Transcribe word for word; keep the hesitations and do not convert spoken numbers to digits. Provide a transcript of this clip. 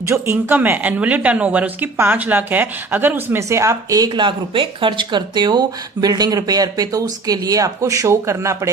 जो इनकम है, annually turnover उसकी पांच लाख है, अगर उसमें से आप एक लाख रुपए खर्च करते हो बिल्डिंग रिपेयर पे, तो उसके लिए आपको शो करना पड़ेगा।